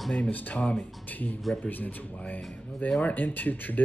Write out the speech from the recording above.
Name is Tommy. T represents who I am. They aren't into traditional.